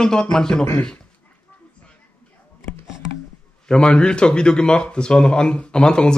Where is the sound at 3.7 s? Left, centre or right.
Left.